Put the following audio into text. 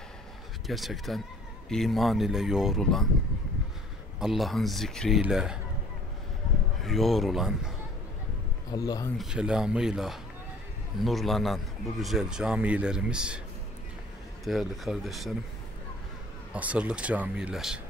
Gerçekten iman ile yoğrulan, Allah'ın zikriyle yoğrulan, Allah'ın kelamıyla nurlanan bu güzel camilerimiz, değerli kardeşlerim, asırlık camiler.